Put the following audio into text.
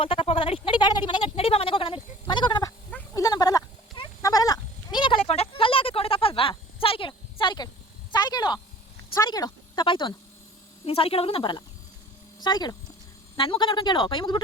ಹೊಲ್ತಕ್ಕ ಹೋಗಲ್ಲ. ನಡಿ ನಡಿ, ಬೇಡ, ನಡಿ ಮನೆಗೆ ನಡಿ, ನಡಿ ಬಾ, ಮನೆಗೆ ಹೋಗೋಣ, ನಡಿ ಮನೆಗೆ ಹೋಗೋಣ ಬಾ. ಇಲ್ಲ, ನಾನು ಬರಲ್ಲ, ನಾನು ಬರಲ್ಲ. ನೀನೇ ಕಳೆಕೊಂಡೆ, ಕಲ್ಲೆ ಹಾಕಿಕೊಂಡೆ, ತಪ್ಪಲ್ವಾ? ಸಾರಿ ಕೇಳು, ಸಾರಿ ಕೇಳು, ಸಾರಿ ಕೇಳು, ಸಾರಿ ಕೇಳು. ತಪ್ಪಾಯ್ತು ಅನ್ನು. ನೀನು ಸಾರಿ ಕೇಳೋವರೆಗೂ ನಾನು ಬರಲ್ಲ. ಸಾರಿ ಕೇಳು. ನನ್ನ ಮುಖ ನೋಡ್ಕೊಂಡು ಕೇಳು. ಕೈ ಮುಗ್ದ್ಬಿಟ್ಟು.